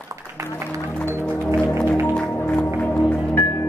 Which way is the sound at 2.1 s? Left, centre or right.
Left.